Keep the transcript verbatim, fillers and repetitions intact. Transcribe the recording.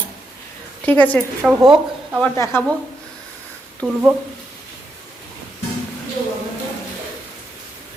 ঠিক আছে, সব হোক, আবার দেখাবো, তুলবো।